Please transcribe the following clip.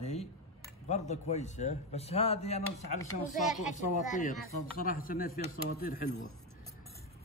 برضه كويسة، بس هذه أنا انصح علشان السواطير، صراحة سنيت فيها السواطير حلوة.